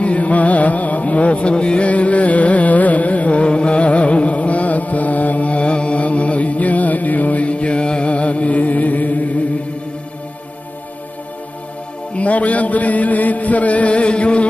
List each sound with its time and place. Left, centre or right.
0.0 s music: left
12.1 s music: left